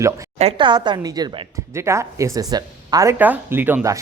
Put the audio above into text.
একটা তার নিজের ব্যাট, যেটা এসএসের, আরেকটা লিটন দাস।